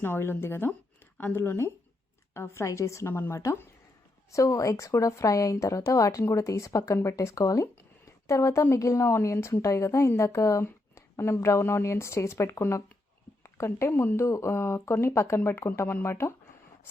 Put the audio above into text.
Oil ఉంది కదా, అందులోనే ఫ్రై చేస్తున్నాం అనమాట. సో ఎగ్స్ కూడా ఫ్రై అయిన తర్వాత వాటిని కూడా తీసి పక్కన పెట్టేసుకోవాలి. తర్వాత మిగిలిన ఆనియన్స్ ఉంటాయి కదా, ఇందాక మనం బ్రౌన్ ఆనియన్స్ చేసి పెట్టుకున్న కంటే ముందు కొన్ని పక్కన పెట్టుకుంటాం అనమాట.